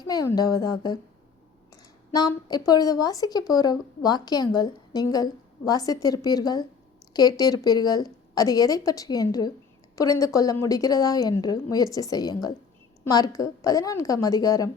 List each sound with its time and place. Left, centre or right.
0.1 s speech: centre